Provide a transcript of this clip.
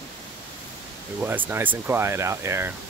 It was nice and quiet out here.